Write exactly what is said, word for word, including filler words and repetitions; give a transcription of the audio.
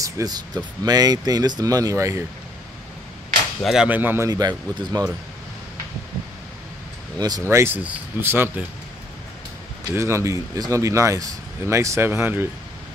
It's the main thing. This is the money right here. I gotta make my money back with this motor. Win some races, do something. Cause it's gonna be it's gonna be nice. It makes seven hundred.